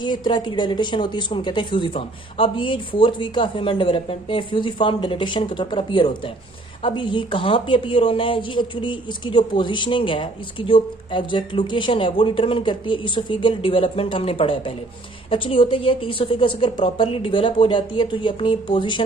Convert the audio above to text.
ये तरह की डायलिटेशन होती है, इसको हम कहते हैं फ्यूजीफॉर्म। अब ये fourth week of human development में फ्यूजीफॉर्म डायलिटेशन के तौर पर अपीयर होता है। अब ये कहाँ पे अपीयर होना है? ये एक्चुअली इसकी जो पोजीशनिंग है, इसकी जो एग्जैक्ट लोकेशन है, वो डिटरमिन करती है इसोफेगल डेवलपमेंट हमने पढ़ा है पहले। एक्चुअली होता ही है कि इसोफेगस अगर प्रॉपरली डेवलप हो जाती है तो ये अपनी पोजीशन।